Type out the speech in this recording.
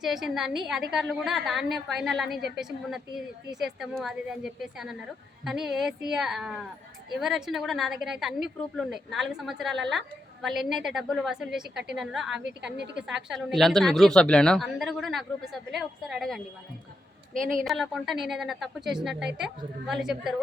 చేసిన దాన్ని అధికారులు కూడా దాన్నే ఫైనల్ అని చెప్పేసి మొన్న తీసేస్తాము అది ఇది అని చెప్పేసి అని అన్నారు. కానీ ఏసీ ఎవరు వచ్చినా కూడా నా దగ్గర అయితే అన్ని ప్రూఫ్లు ఉన్నాయి. 4 సంవత్సరాలల్లా వాళ్ళు ఎన్నైతే డబ్బులు వసూలు చేసి కట్టినారో ఆ వీటికి అన్నిటికీ సాక్ష్యాలు ఉన్నాయి. వీళ్ళంతా మీ గ్రూప్ సభ్యులేనా? అందరూ కూడా నా గ్రూప్ సభ్యులే. ఒకసారి అడగండి వాళ్ళని. నేను ఇళ్ళ కొంట నేను ఏదైనా తప్పు చేసినట్టయితే వాళ్ళు చెప్తారు.